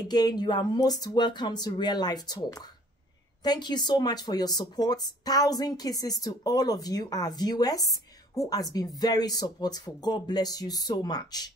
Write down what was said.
Again, you are most welcome to Real Life Talk. Thank you so much for your support. Thousand kisses to all of you, our viewers, who has been very supportful. God bless you so much.